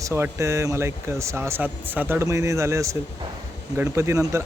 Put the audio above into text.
असं वाटतं मला एक 6, 7, 7-8 महिने झाले असेल गणपतीनंतर.